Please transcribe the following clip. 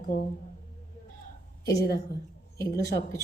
এই যে দেখো, এগুলো সব কিছু।